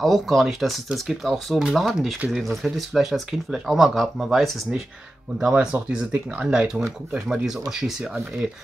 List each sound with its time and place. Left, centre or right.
0.0 s speech: centre
5.5 s speech: centre